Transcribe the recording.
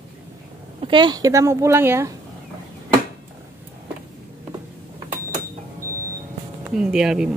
Oke, kita mau pulang ya. Dia lebih.